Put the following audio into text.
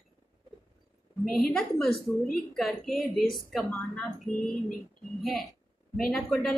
मेहनत मजदूरी करके रिज़्क कमाना भी नेकी है। मेहनत को।